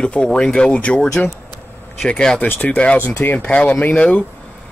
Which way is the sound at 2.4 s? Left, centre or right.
Left.